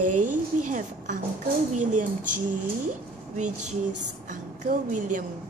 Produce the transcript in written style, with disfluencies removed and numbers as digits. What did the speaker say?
We have Uncle William G, which is Uncle William.